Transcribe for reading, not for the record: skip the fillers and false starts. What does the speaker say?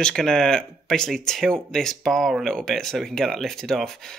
Just going to basically tilt this bar a little bit so we can get that lifted off.